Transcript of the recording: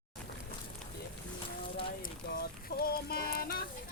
เจ็บเมื่อไรก็โทรมานะ